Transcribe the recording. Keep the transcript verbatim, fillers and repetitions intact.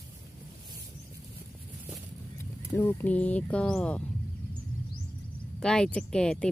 ลูกนี้ก็ ใกล้จะแก่เต็ม